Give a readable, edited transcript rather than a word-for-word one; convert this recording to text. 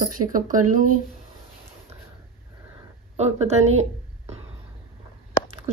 Shake up कर लूँगी। और पता नहीं।